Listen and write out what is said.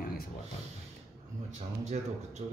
방향에서 왔다고 봐야 돼요. 뭐 장제도 그쪽.